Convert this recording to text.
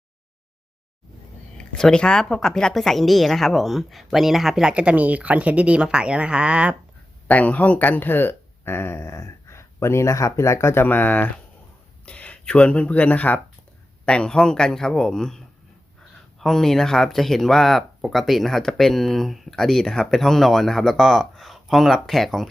สวัสดีครับพบกับพี่รัฐพฤกษาอินดี้นะครับผมวันนี้นะครับพี่รัฐก็จะมีคอนเทนต์ดีๆมาฝากอีกแล้วนะครับ แต่งห้องกันเถอะ วันนี้นะครับพี่รัฐก็จะมา ชวนเพื่อนๆนะครับ แต่งห้องกันครับผม ห้องนี้นะครับจะเห็นว่าปกตินะครับ จะเป็นอดีตนะครับ เป็นห้องนอนนะครับ แล้วก็ห้องรับแขกของ